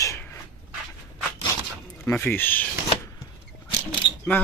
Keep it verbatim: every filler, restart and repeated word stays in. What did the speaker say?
مفيش. ما.